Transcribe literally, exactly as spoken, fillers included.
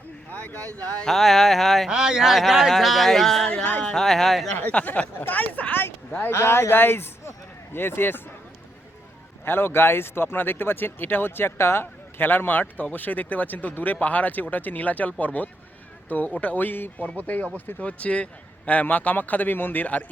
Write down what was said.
Hi hi hi hi Hi, hi, guys, hi, hi, hi. Hi hi guys, hi guys, yes yes hello guys. তো আপনারা দেখতে পাচ্ছেন এটা হচ্ছে একটা খেলার মাঠ। তো অবশ্যই দেখতে পাচ্ছেন, তো দূরে পাহাড় আছে, ওটা হচ্ছে নীলাচল পর্বত। তো ওটা ওই পর্বতেই অবস্থিত হচ্ছে আহ, মা কামাখ্যা দেবী মন্দির। আর।